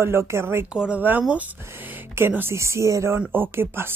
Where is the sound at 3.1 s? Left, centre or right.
Right.